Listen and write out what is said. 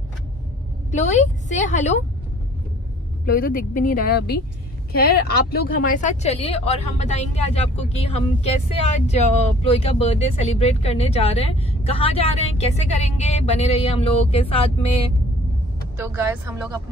प्लोई से हेलो। प्लोई तो दिख भी नहीं रहा है अभी। खैर आप लोग हमारे साथ चलिए और हम बताएंगे आज आपको कि हम कैसे आज प्लोई का बर्थडे सेलिब्रेट करने जा रहे हैं, कहाँ जा रहे हैं, कैसे करेंगे। बने रहिए हम लोगों के साथ में। तो गाइस हम लोग अपने